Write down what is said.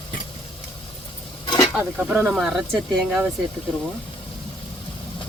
அதுக்கப்புறம் நம்ம அரைச்ச தேங்காவை சேர்த்துக்கிருவோம்.